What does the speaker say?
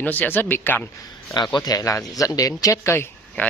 Nó sẽ rất bị cằn, có thể là dẫn đến chết cây.